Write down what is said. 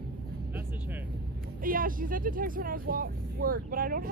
Message her. Yeah, she said to text her when I was at work, but I don't have.